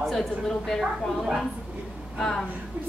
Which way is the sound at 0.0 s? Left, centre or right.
Centre.